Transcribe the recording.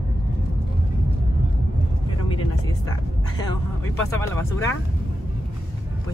Pero miren, así está. Hoy pasaba la basura. Pues.